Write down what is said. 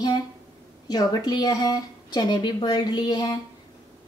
है, योगर्ट लिया है, चने भी बॉइल्ड लिए हैं।